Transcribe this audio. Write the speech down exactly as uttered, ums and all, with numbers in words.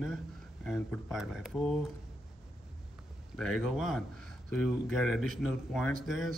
And put pi by four. There you go, one. So you get additional points there.